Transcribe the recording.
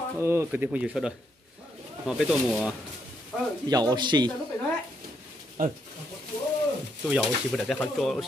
Kwv tij phooj ywg sawv daws, no peb tuaj mus yaum ua si. Tuaj yaum ua si puag nram tej qhov tsua ua.